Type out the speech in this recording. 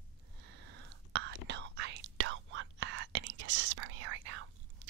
No, I don't want any kisses from you right now.